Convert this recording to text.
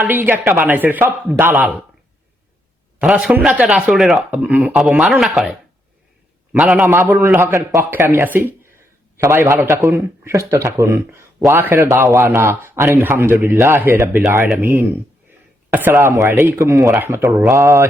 লীগ একটা বানাইছে, সব দালাল। তারা সুন্নাতে রাসূলের অবমাননা করে। মাওলানা মাহবুবুল হকের পক্ষে আমি আছি। সবাই ভালো থাকুন, সুস্থ থাকুন। ওয়া আখির দাওয়ানা আনিল হামদুলিল্লাহি রাব্বিল আলামিন। আসসালামু আলাইকুম ওয়া রাহমাতুল্লাহ।